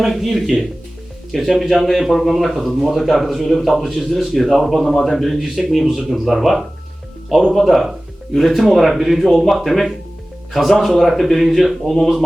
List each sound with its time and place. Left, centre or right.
0.0 s a man's voice: centre
5.4 s a man's voice: centre